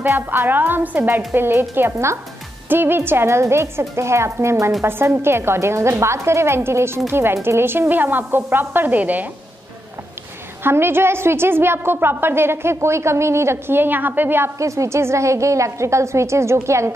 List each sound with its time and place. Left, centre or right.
0.0 s a woman's voice: right
10.6 s a woman's voice: right
14.6 s a woman's voice: right